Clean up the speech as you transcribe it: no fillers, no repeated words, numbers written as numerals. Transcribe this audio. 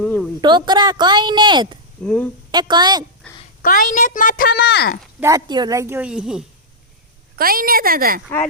ટોકરા કઈ નેત. એ કઈ કઈ નેત માથામાં. દાંતિયો લાગ્યો ઈ. કઈ નેત હતા. આ.